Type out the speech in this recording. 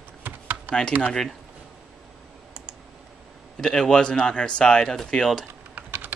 1900. It wasn't on her side of the field.